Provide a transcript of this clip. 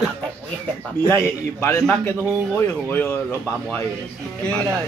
Mira, y vale más que no es un hoyo los vamos ahí. ¿Qué era?